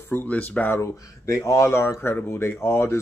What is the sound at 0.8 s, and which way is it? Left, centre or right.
Speech, left.